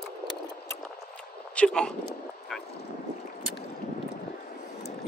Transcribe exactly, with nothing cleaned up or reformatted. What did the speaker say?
ជាតិមក។